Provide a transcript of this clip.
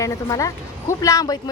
ना तुम्हाला खूप लांब आहेत.